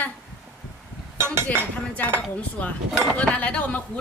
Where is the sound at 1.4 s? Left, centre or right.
Left.